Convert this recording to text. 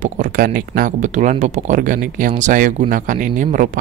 Pupuk organik. Nah, kebetulan pupuk organik yang saya gunakan ini merupakan